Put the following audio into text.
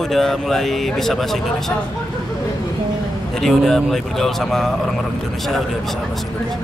Udah mulai bisa bahasa Indonesia. Jadi udah mulai bergaul sama orang-orang Indonesia, udah bisa bahasa Indonesia.